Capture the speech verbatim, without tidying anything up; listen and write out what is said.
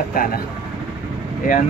लगता है ना। ये।